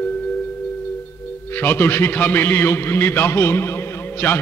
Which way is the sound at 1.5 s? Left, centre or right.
Left.